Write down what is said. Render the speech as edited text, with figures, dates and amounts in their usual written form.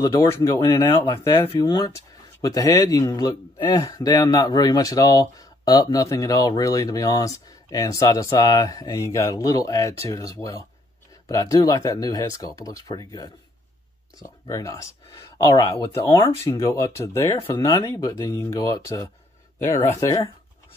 The doors can go in and out like that if you want. With the head, you can look down, not really much at all. Up, nothing at all, really, to be honest. And side to side, and you got a little add to it as well. But I do like that new head sculpt. It looks pretty good. So, very nice. All right, with the arms, you can go up to there for the 90, but then you can go up to there, right there.